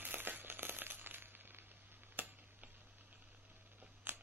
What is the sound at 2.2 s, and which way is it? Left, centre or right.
Tick-tock, right.